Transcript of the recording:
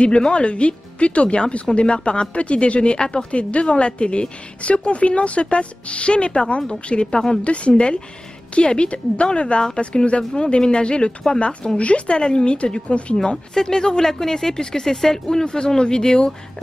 Visiblement, elle vit plutôt bien puisqu'on démarre par un petit déjeuner apporté devant la télé. Ce confinement se passe chez mes parents, donc chez les parents de Cindel, qui habitent dans le Var, parce que nous avons déménagé le 3 mars, donc juste à la limite du confinement. Cette maison, vous la connaissez puisque c'est celle où nous faisons nos vidéos.